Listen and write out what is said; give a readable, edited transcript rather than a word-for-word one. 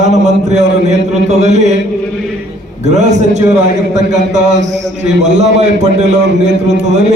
ಪ್ರಧಾನಮಂತ್ರಿ ಅವರ ನೇತೃತ್ವದಲ್ಲಿ, ಗೃಹ ಸಚಿವರಾಗಿರ್ತಕ್ಕಂಥ ಶ್ರೀ ವಲ್ಲಭಾಯ್ ಪಟೇಲ್ ಅವರ ನೇತೃತ್ವದಲ್ಲಿ.